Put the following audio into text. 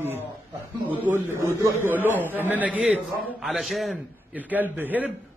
وتروح تقول لهم ان أنا جيت علشان الكلب هرب.